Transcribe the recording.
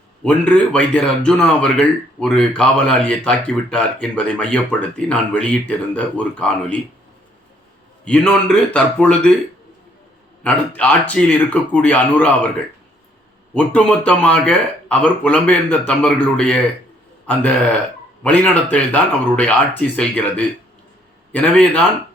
ஒன்று, வைத்தியர் அர்ஜுனா அவர்கள் ஒரு காவலாளியை தாக்கிவிட்டார் என்பதை மையப்படுத்தி நான் வெளியிட்டிருந்த ஒரு காணொலி. இன்னொன்று, தற்பொழுது ஆட்சியில் இருக்கக்கூடிய அனுரா அவர்கள் ஒட்டுமொத்தமாக அவர் புலம்பெயர்ந்த தமிழர்களுடைய அந்த வழிநடத்தலில் தான் அவருடைய ஆட்சி செல்கிறது. எனவேதான்.